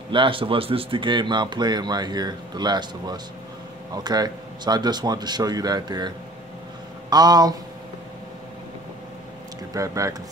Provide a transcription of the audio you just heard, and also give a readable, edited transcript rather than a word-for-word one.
Last of Us, this is the game I'm playing right here, The Last of Us. Okay, so I just wanted to show you that there. Get that back and